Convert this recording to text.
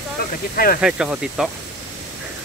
Thaij tso hauv TikTok.